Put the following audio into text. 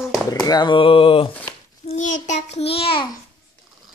Brawo! Nie, tak nie.